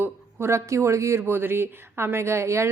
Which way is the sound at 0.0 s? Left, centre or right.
Right.